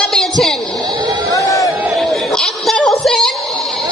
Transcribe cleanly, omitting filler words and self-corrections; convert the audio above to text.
পেয়েছেন। আক্তার হোসেন।